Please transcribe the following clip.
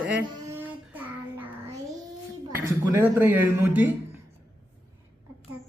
ചിക്കുന്റെ എത്ര? 700.